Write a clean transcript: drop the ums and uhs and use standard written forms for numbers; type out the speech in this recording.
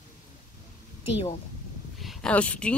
Deal. Hə, üstün.